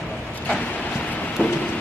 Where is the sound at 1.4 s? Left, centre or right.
Left.